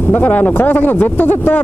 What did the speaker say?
だから川崎の ZZR。